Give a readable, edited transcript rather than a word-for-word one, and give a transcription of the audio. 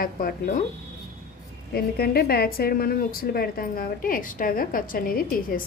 Back పార్ట్లో, ఎందుకంటే back side మనం ఉక్సులు పెడతాం కాబట్టి ఎక్స్ట్రాగా ఖర్చు అనేది తీసేసుకోవాలి.